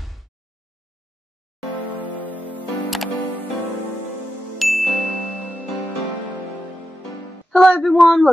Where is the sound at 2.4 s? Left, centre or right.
Left.